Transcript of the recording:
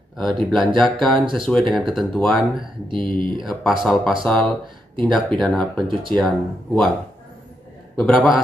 Dibelanjakan sesuai dengan ketentuan di pasal-pasal tindak pidana pencucian uang. Beberapa